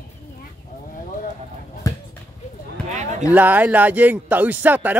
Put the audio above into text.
Lại là Duyên tự sát tại.